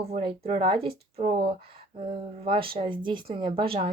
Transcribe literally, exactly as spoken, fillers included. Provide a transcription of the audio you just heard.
Говорять про радість, про ваше здійснення бажань.